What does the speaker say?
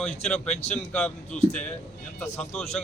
ఇచ్చిన పెన్షన్ కార్డును చూస్తే ఎంత సంతోషంగా.